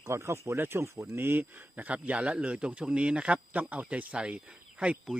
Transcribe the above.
ก่อนเข้าฝนและช่วงฝนนี้นะครับ อย่าละเลยตรงช่วงนี้นะครับ ต้องเอาใจใส่ให้ปุ๋ย